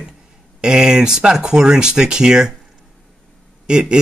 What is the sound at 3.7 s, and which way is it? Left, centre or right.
Speech, centre.